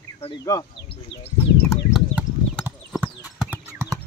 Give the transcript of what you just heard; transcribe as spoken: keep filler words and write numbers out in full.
Ready, go.